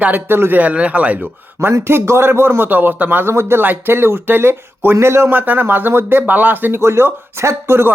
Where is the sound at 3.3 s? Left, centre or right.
Right.